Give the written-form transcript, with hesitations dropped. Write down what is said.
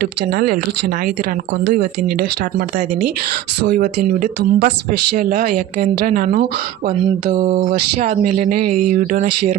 YouTube channel. ಎಲ್ಲರೂ ಚೆನ್ನಾಗಿದ್ದೀರ ಅನ್ಕೊಂಡು ಇವತ್ತಿನ ವಿಡಿಯೋ ಸ್ಟಾರ್ಟ್ ಮಾಡ್ತಾ ಇದ್ದೀನಿ. ಸೊ ಇವತ್ತಿನ ವಿಡಿಯೋ ತುಂಬ ಸ್ಪೆಷಲ್, ಯಾಕೆಂದರೆ ನಾನು ಒಂದು ವರ್ಷ ಆದಮೇಲೆ ಈ ವಿಡಿಯೋನ ಶೇರ್.